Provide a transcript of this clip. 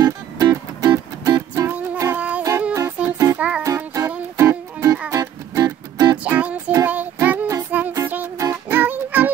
Drying my eyes and wanting to fall, I'm hidden from them all. Trying to wake from this endless dream without knowing I'm